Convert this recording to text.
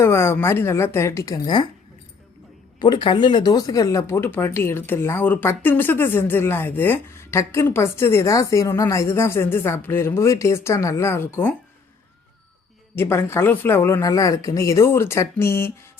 மாதிரி நல்லா திரட்டிக்கோங்க. போட்டு கல்லில், தோசை கல்லில் போட்டு பரட்டி எடுத்துடலாம். ஒரு 10 நிமிஷத்தை செஞ்சிடலாம். இது டக்குன்னு ஃபஸ்ட்டு ஏதாவது செய்யணுன்னா நான் இதுதான் செஞ்சு சாப்பிடுவேன். ரொம்பவே டேஸ்ட்டாக நல்லாயிருக்கும். இது பாருங்கள், கலர்ஃபுல்லாக எவ்வளோ நல்லா இருக்குன்னு. ஏதோ ஒரு சட்னி.